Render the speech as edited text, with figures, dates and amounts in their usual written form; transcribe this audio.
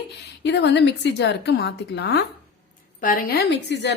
இதை வந்து மிக்சி ஜாருக்கு மாத்திக்கலாம். பாருங்க, மிக்சி ஜார்.